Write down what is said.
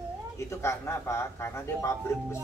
Itu karena apa? Karena dia pabrik besar.